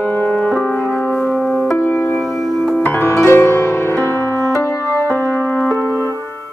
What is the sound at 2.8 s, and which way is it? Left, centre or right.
Music, left.